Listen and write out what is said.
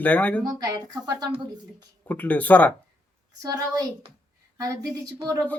का नाही? मग काय आता खपार बघितलं की. कुठले स्वरा? स्वरा वय आता दीदीची पोरं.